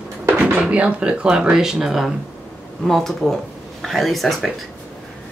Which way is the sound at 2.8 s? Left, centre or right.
Centre.